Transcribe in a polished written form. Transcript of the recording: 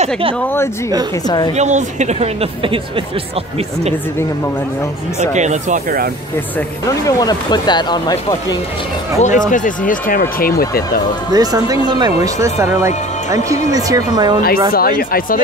Technology. Okay, sorry. You almost hit her in the face with your selfie stick. I'm busy being a millennial. I'm sorry. Okay, let's walk around. Okay, sick. I don't even want to put that on my fucking... Well, it's because his camera came with it, though. There's some things on my wish list that are like, I'm keeping this here for my own reference. I saw that